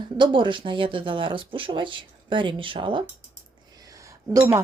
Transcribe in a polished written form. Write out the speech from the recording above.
До борошна я додала розпушувач, перемішала. До